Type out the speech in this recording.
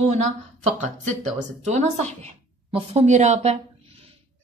فقط، 66 صحيح. مفهوم يا رابع؟